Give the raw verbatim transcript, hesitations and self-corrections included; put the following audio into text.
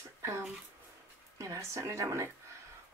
Um, you know, I certainly don't want it.